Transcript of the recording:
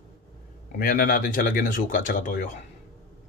Mamaya na natin siya lagyan ng suka at saka toyo.